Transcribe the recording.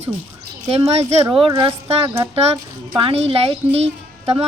છું. તેમજ રોડ, રસ્તા, ગટર, પાણી, લાઇટની તમામ.